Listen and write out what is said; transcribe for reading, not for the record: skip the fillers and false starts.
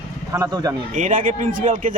থানাতেও জানিয়ে দিলাম। এর আগে প্রিন্সিপালকে।